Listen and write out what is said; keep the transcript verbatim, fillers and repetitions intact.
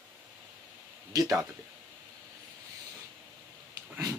ギターで。